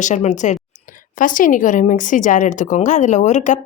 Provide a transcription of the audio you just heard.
மெஷர்மெண்ட்ஸை first இன்றைக்கி ஒரு mixie jar எடுத்துக்கோங்க. அதில் 1 கப்.